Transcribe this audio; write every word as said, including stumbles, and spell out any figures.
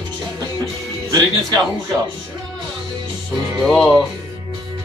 Zrýbnická hůlka. To už bylo.